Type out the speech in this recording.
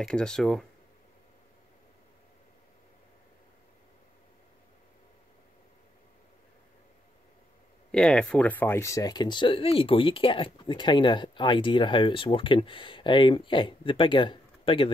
Seconds or so. Yeah, 4 or 5 seconds. So there you go. You get the kind of idea of how it's working. Yeah, the bigger the